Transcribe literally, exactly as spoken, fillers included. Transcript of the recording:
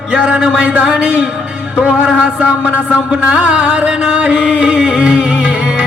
या रण मैदानी तोहर हा सामना संपणार नाही.